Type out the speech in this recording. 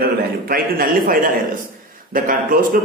Value. Try to nullify the errors. The closed loop.